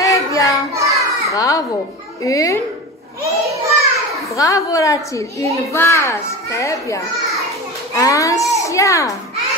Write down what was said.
Très bien. Bravo. Une. Bravo, Ratil. Une vache. Très bien. Un chien.